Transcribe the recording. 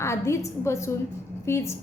आधीच बसून फीज.